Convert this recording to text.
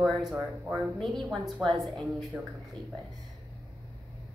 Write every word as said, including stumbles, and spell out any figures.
Or, or maybe once was and you feel complete with.